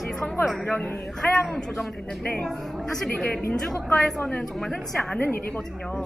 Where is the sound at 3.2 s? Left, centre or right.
Left.